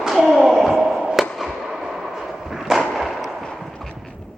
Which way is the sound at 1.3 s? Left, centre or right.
Centre.